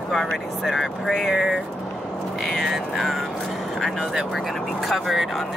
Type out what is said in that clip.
We've already said our prayer, and I know that we're going to be covered on